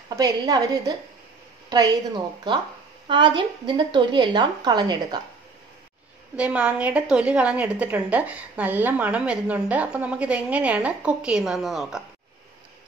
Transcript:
അപ്പോൾ എല്ലാവരും ഇത് ട്രൈ ചെയ്ത് നോക്കുക. ആദ്യം ഇതിന്റെ തൊലിയെല്ലാം കളഞ്ഞെടുക്കാം. ഇതേ മാങ്ങയുടെ തൊലി കളഞ്ഞെടുത്തിട്ടുണ്ട്. നല്ല മണം വരുന്നുണ്ട്. അപ്പോൾ നമുക്കിതെങ്ങനെയാണ് കുക്ക് ചെയ്യുന്നതെന്ന് നോക്കാം.